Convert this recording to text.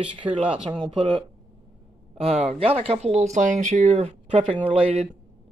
Security lights I'm going to put up. Got a couple little things here, prepping related.